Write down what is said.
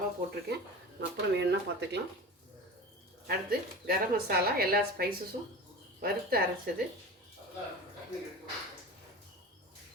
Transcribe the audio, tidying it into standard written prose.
போட்டிருக்கேன், அப்புறம் வேணும்னா பார்த்துக்கலாம். அடுத்து கரம் மசாலா, எல்லா ஸ்பைசஸும் வறுத்து அரைச்சது.